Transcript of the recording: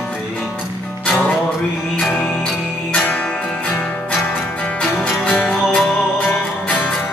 Victory.